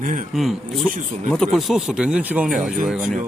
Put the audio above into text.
うん。美味しいですよね。またこれソースと全然違うね、味わいがね。